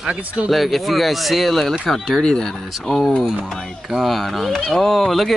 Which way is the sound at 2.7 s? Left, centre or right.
Centre.